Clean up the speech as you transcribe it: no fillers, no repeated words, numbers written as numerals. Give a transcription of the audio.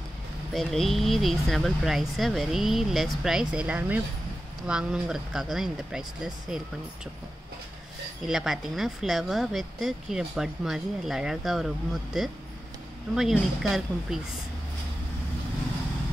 Very reasonable price, very less price. எல்லாருமே வாங்கணுங்கிறதுக்காக தான் இந்த ப்ரைஸில் சேல் பண்ணிகிட்ருக்கோம். இதில் பார்த்தீங்கன்னா ஃப்ளவர் வித்து கீழே பட் மாதிரி அதில் அழகாக ஒரு முத்து, ரொம்ப யூனிக்காக இருக்கும் பீஸ்.